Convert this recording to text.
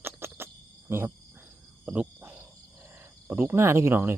นี่ครับ ปลาดุก ปลาดุกนาเด้อพี่น้องเลย